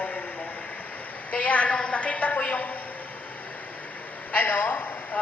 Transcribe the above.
Mo. Kaya nung nakita ko yung ano,